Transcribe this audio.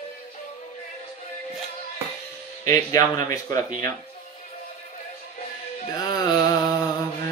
E diamo una mescolatina. Dove?